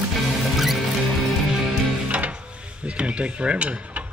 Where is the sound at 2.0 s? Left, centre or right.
Right.